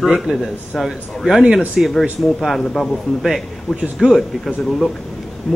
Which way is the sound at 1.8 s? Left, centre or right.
Centre.